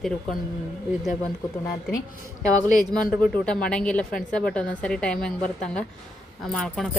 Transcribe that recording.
ತಿರ್ಕೊಂಡು ಇದ್ದ ಬಂದು ಕೂತ್ಕೊಂಡಾತೀನಿ. ಯಾವಾಗಲೂ ಯಜಮಾನ್ರು ಬಿಟ್ಟು ಊಟ ಮಾಡೋಂಗಿಲ್ಲ ಫ್ರೆಂಡ್ಸ. ಬಟ್ ಒಂದೊಂದು ಸರಿ ಟೈಮ್ ಹೆಂಗೆ ಬರ್ತಂಗೆ ಮಾಡ್ಕೊಳಕ್ಕೆ.